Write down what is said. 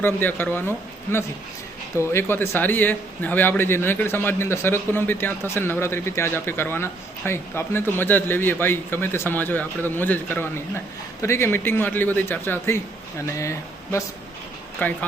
ત્યાં કરવાનો નથી. તો એક વાત એ સારી છે ને. હવે આપણે જે નાનકડી સમાજની અંદર શરદ પૂનમ બી ત્યાં થશે ને નવરાત્રિ બી ત્યાં જ આપણે કરવાના થાય. તો આપણે તો મજા જ લેવી ભાઈ, ગમે તે સમાજ હોય, આપણે તો મોજ જ કરવાની હે ને. તો ઠીક છે, મિટિંગમાં આટલી બધી ચર્ચા થઈ અને બસ કાંઈ.